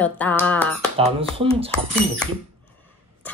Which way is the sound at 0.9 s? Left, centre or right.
Centre.